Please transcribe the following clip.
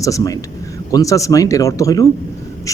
Mind. Conscious mind এর অর্থ হইল।